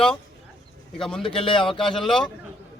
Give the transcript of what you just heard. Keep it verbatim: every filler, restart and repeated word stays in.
ఇక ముందుకెళ్లే అవకాశంలో.